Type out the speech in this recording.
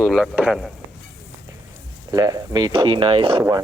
รักท่าน และมีที่ในสวรรค์